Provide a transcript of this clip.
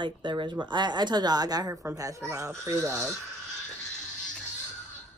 Like the original. I told y'all I got her from Passion Wild pre-love.